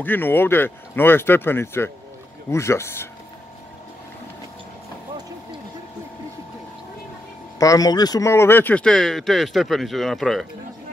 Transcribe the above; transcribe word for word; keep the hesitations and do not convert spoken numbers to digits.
Ginu ovde na ove stepenice. Užas. Pa mogli su malo veće te, te stepenice da naprave.